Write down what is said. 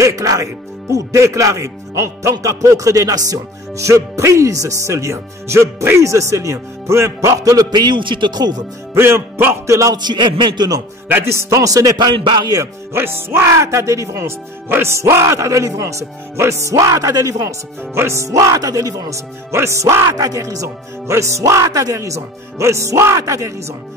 Déclarer, pour déclarer en tant qu'apôtre des nations, je brise ce lien, je brise ce lien. Peu importe le pays où tu te trouves, peu importe là où tu es maintenant, la distance n'est pas une barrière. Reçois ta délivrance, reçois ta délivrance, reçois ta délivrance, reçois ta délivrance, reçois ta guérison, reçois ta guérison, reçois ta guérison.